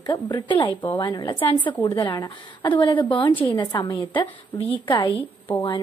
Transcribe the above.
ബ്രിട്ടിലായി പോകാനുള്ള ചാൻസ് കൂടുതലാണ്. അതുപോലെ അത് ബേൺ ചെയ്യുന്ന സമയത്ത് വീക്കായി പോകാനുള്ള.